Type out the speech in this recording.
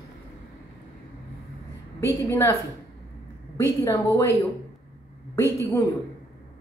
Buiti binafi, buiti ramboweyu, buiti guñoun.